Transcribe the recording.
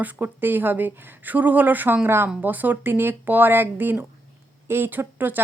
করতেই হবে। শুরু হলো সংগ্রাম। বছর তিনেক পর একদিন এই ছোট্ট।